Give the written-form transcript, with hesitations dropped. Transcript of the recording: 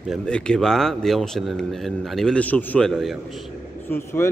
Bien, es que va, digamos, a nivel de subsuelo, digamos. Subsuelo.